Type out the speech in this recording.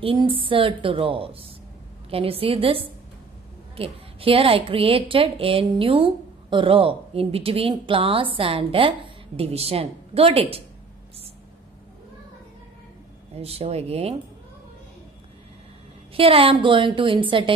Insert rows. Can you see this? Okay. Here I created a new row in between class and division. Got it? I will show again. Here I am going to insert a